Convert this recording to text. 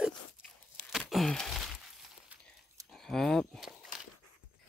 ครับ